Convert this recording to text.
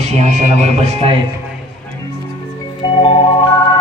सिंहासनावर बसतायत.